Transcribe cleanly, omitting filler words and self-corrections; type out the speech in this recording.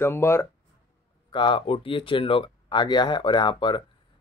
सितंबर का OTA change log आ गया है और यहाँ पर।